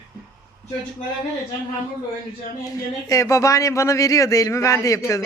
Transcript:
Çocuklara vereceğim, hamurla oynayacağım, hem yemek. Babaannem bana veriyordu elimi, ben de yapıyordum.